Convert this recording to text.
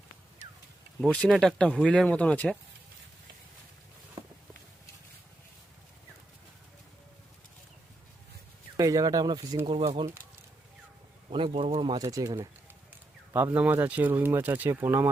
বড়শি না, এটা একটা হুইলের মতন আছে। এই জায়গাটা আমরা ফিশিং করবো এখন। অনেক বড় বড় মাছ আছে এখানে, পাবদা মাছ আছে, রুই মাছ আছে, পোনা মাছ।